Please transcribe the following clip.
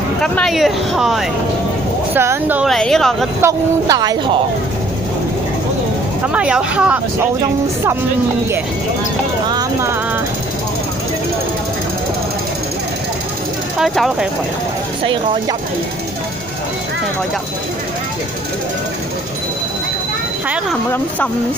咁啊，月台上到嚟呢個嘅東大堂，咁啊有客務中心嘅，啱啊！開走幾貴？4個1，4個1，係一個客務中心。